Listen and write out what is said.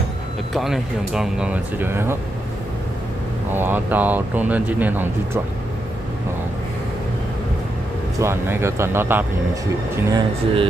刚呢，用刚刚的19元后，我要到中正纪念堂去转，转到大坪去。今天是。